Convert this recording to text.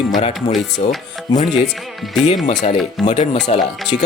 मराठमोळी चव म्हणजेच DM मसाले, मटन मसाला, चिकन.